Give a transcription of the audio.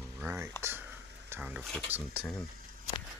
Alright, time to flip some tin.